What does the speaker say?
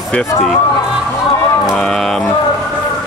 50.